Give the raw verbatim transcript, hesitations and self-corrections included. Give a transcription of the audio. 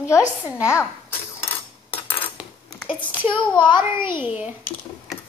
Your smell. It's too watery.